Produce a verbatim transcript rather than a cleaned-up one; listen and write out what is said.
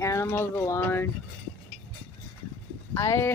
Animals alone. I